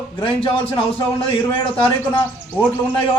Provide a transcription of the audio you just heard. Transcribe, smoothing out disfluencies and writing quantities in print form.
గ్రహించవలసిన అవసరం ఉన్నది. 27వ తారీఖున ఓట్లు ఉన్నాయి.